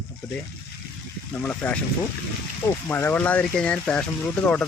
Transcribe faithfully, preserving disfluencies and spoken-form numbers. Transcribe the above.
അപ്പോൾ ദേ നമ്മളെ passion fruit. ഓ, മഴ കൊള്ളാതിരിക്കാൻ ഞാൻ പാഷൻ ഫ്രൂട്ട് തോട്ടത്തിൽ.